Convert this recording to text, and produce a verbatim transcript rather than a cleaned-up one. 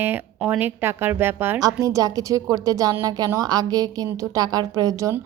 অনেক টাকার ব্যাপার। আপনি যা কিছুই করতে যান না কেন, আগে কিন্তু টাকার প্রয়োজন।